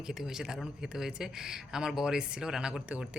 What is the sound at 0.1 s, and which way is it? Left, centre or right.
Speech, centre.